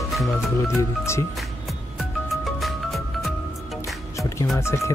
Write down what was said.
মাছগুলো দিয়ে দিচ্ছি। শুটকি মাছের ক্ষেত্রে।